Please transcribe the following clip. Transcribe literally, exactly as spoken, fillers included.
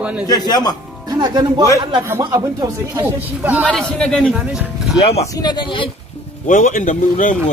Ke Siyama. Kana ganin bawan Allah kamar abin tausayi, ashe shi ba. Ni ma dai shi na gani. Siyama. Shi na gani ai. Wai waɗanda mu.